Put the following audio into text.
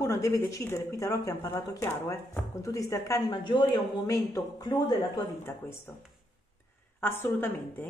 Uno deve decidere, qui tarocchi hanno parlato chiaro, con tutti questi arcani maggiori è un momento clou della tua vita questo. Assolutamente.